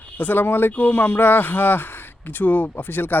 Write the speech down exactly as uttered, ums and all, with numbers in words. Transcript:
আসসালামু আলাইকুম। আমরা আহ, কিছু অফিসিয়াল কাজ।